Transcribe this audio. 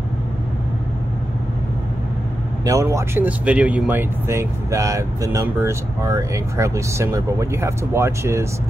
Now, when watching this video, you might think that the numbers are incredibly similar, but what you have to watch is